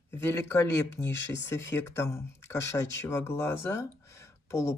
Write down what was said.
Великолепнейший с эффектом кошачьего глаза.